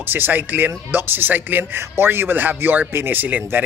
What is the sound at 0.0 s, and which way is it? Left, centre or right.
Speech, right.